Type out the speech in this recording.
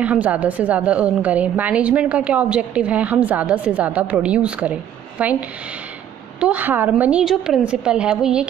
हम ज़्यादा से ज़्यादा अर्न करें। मैनेजमेंट का क्या ऑब्जेक्टिव है? हम ज़्यादा से ज़्यादा प्रोड्यूस करें। फाइन। तो हार्मनी जो प्रिंसिपल है वो ये।